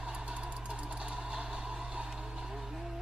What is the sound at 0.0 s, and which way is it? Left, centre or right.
Music, right.